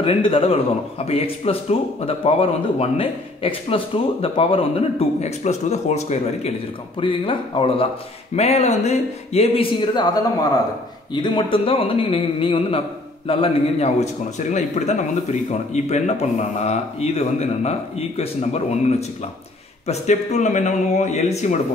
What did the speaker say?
ரெண்டு தடவை எழுதணும். அப்போ X plus 2 the power வந்து 1, x plus 2 the power வந்து 2, x plus 2 the whole square வரைக்கும் எழுதியிருக்கோம். புரியுதுங்களா? அவ்வளோதான். மேலே வந்து ஏபிசிங்கிறது அதெல்லாம் மாறாது. இது மட்டும்தான் வந்து நீங்கள் வந்து நல்லா நீங்கள் ஞாபகம் வச்சுக்கணும். சரிங்களா? இப்படி தான் நம்ம வந்து பிரிக்கணும். இப்போ என்ன பண்ணலாம்னா இது வந்து என்னென்னா ஈக்குவேஷன் நம்பர் 1ன்னு வச்சுக்கலாம். இப்போ ஸ்டெப் 2 நம்ம என்ன பண்ணுவோம், எல்சிஎம் எடுப்போம்.